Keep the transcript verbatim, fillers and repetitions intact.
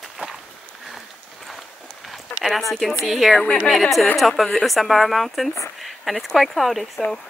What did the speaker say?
And as you can see here, we've made it to the top of the Usambara Mountains, and it's quite cloudy, so.